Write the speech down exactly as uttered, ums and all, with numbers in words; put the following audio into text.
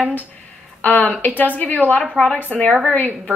Um, it does give you a lot of products and they are very